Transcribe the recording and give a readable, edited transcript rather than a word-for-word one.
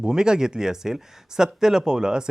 भूमिका घेतली असेल, सत्य लपवलं असेल.